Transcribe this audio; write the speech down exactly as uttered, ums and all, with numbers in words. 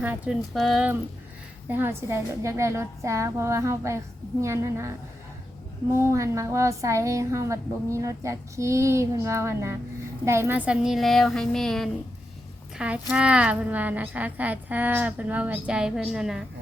หาทุนเพิ่ม แล้วเฮาสิได้รถอยากได้รถจักรเพราะว่าเฮาไปเฮียนหั้นนะ หมู่หันมักเว้าใส่เฮาบัดบ่มีรถจักรขี่เพิ่นว่าหั่นนะได้มาส่ำนี้แล้วให้แม่น ขายท่าเพิ่นว่านะคะขายท่าเพิ่นว่าว่าใจเพิ่นน่ะนะ